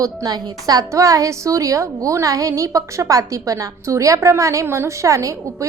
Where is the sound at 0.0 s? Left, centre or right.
Right.